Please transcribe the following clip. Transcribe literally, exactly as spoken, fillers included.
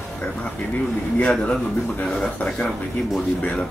Ten Hag ini dia adalah lebih mengandalkan striker yang memiliki body balance.